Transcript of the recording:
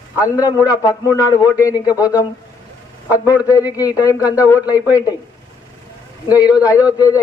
అందరం కూడా 13 నాడు ఓటు వేయని ఇంకా పోతాం. 13 తేదీకి ఈ టైంకి అంతా ఓట్లు అయిపోయి ఉంటాయి. ఇంకా ఈరోజు 5వ తేదీ.